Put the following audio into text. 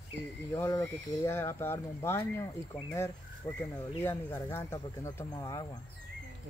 Y yo solo lo que quería era pegarme un baño y comer porque me dolía mi garganta porque no tomaba agua.